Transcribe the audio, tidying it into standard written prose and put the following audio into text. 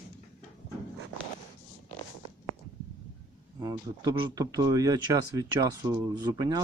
От, тобто я час від часу зупиняв.